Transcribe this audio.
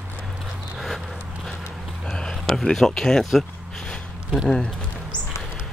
Hopefully it's not cancer.